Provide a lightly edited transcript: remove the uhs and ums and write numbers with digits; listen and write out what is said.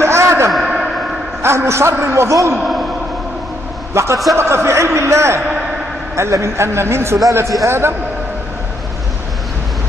آدم أهل شر وظلم. لقد سبق في علم الله أن من سلالة آدم.